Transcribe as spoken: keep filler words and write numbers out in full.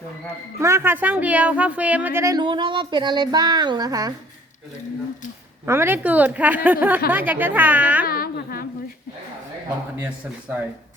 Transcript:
มาค่ะช่างเดียวค่ะเฟรมมันจะได้รู้เนาะว่าเป็นอะไรบ้างนะคะ อ๋อไม่ได้เกิดค่ะ อยากจะถาม ถามค่ะถามเฮ้ย Bang Ania selesai.